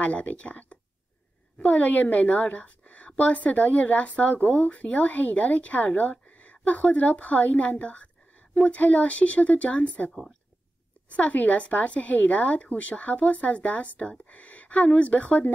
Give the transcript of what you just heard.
غلبه کرد. بالای منار رفت، با صدای رسا گفت یا حیدر کرار و خود را پایین انداخت. متلاشی شد و جان سپرد. سفیر از فرط حیرت هوش و حواس از دست داد. هنوز به خود.